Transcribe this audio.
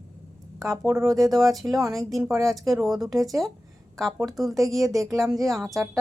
কাপড় রোদে দেওয়া ছিল, অনেক দিন পরে আজকে রোদ উঠেছে। কাপড় তুলতে গিয়ে দেখলাম যে আচারটা।